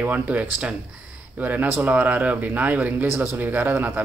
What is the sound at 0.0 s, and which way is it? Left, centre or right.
Speech, right.